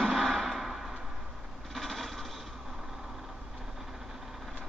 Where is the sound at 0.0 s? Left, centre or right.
Centre.